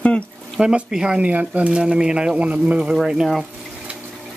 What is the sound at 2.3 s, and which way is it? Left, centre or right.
Speech, right.